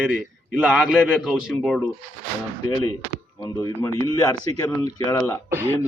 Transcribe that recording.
ಸೇರಿ ಇಲ್ಲ ಆಗಲೇಬೇಕು ಹೌಸಿಂಗ್ ಬೋರ್ಡು ಅಂತೇಳಿ ಒಂದು ಇದು ಮಾಡಿ. ಇಲ್ಲಿ ಅರಸೀಕೆರೆಯಲ್ಲಿ ಕೇಳಲ್ಲ ಏನು.